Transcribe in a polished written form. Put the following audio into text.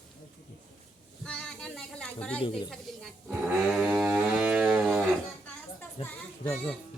আয় আয়, এমনি খালি আয় করে, আয়, ছাড়ি দিন, আয়। আস্তে আস্তে আয়, যাও যাও।